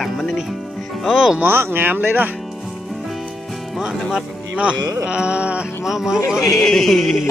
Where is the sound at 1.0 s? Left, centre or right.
Centre.